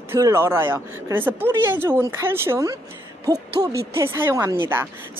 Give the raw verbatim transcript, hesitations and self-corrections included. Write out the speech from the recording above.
덜 얼어요. 그래서 뿌리에 좋은 칼슘 복토 밑에 사용합니다.